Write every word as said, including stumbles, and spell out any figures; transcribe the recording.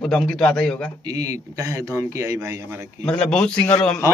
धमकी तो आता ही होगा। ई काहे धमकी आई भाई हमारा की? मतलब बहुत सिंगर लोग।